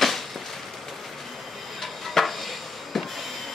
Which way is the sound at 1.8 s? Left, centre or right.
Centre.